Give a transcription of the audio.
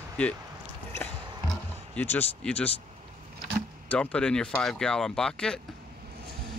You just dump it in your 5-gallon bucket.